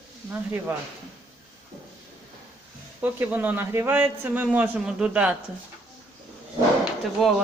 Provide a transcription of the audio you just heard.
Нагрівати. Поки воно нагрівається, ми можемо додати активований.